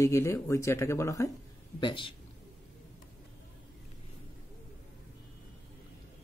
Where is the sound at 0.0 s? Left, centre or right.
Centre.